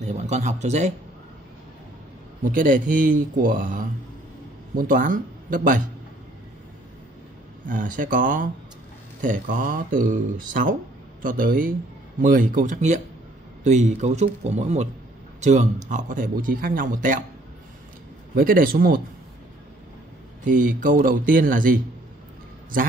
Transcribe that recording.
Để bọn con học cho dễ. Một cái đề thi của môn toán lớp 7 sẽ có thể có từ 6 cho tới 10 câu trắc nghiệm, tùy cấu trúc của mỗi một trường, họ có thể bố trí khác nhau một tẹo. Với cái đề số 1 thì câu đầu tiên là gì? Giá.